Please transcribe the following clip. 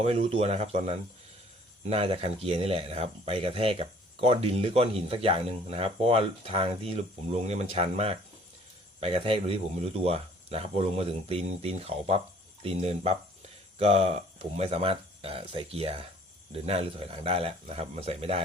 ไม่รู้ตัวนะครับ ตอนนั้น น่าจะคันเกียร์นี่แหละนะครับ ไปกระแทกกับก้อนดินหรือก้อนหินสักอย่างหนึ่งนะครับ เพราะว่าทางที่ผมลงเนี่ยมันชันมาก ไปกระแทกโดยที่ผมไม่รู้ตัวนะครับพอลงมาถึงตีนเขาปั๊บตีนเนินปั๊บ ก็ผมไม่สามารถใส่เกียร์เดินหน้าหรือถอยหลังได้แล้วนะครับ มันใส่ไม่ได้